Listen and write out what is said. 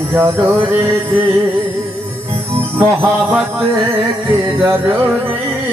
जरूरी थी, मोहब्बत की जरूरी।